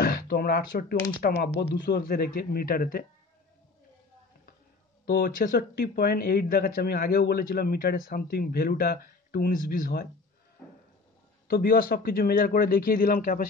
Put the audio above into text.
তো আমরা 68 ওমসটা মাপবো 200-তে রেখে মিটারেতে। তো 66.8 দেখাচ্ছে। আমি আগেও বলেছিলাম মিটারের সামথিং ভ্যালুটা একটু 19-20 হয়। তো ভিউয়ার্স, সব কিছু মেজার করে দেখিয়ে দিলাম। ক্যাপাসিটি।